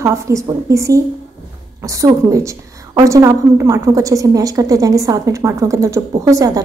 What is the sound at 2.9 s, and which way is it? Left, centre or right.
A woman's voice, centre.